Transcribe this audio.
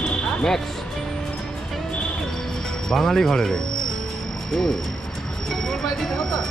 Max. বাঙালি ঘরের। হুম।